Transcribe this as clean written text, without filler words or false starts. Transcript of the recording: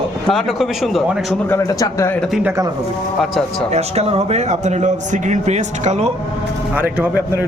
কালারটা খুবই সুন্দর। অনেক সুন্দর কালার। এটা চারটা, এটা তিনটা কালার হবে। আচ্ছা আচ্ছা। অ্যাশ কালার হবে, আপনার হলো sea green paste কালো, আর একটা হবে আপনার।